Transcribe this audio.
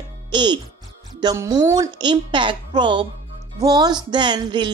8. The Moon Impact Probe was then